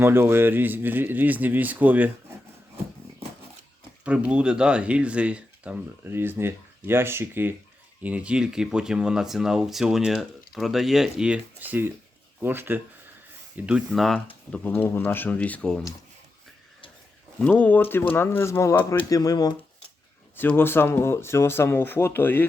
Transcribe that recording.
Розмальовує різні військові приблуди, да, гільзи, там різні ящики і не тільки. Потім вона це на аукціоні продає, і всі кошти йдуть на допомогу нашим військовим. Ну от і вона не змогла пройти мимо цього самого фото і.